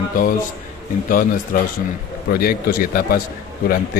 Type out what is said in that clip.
En todos nuestros proyectos y etapas durante.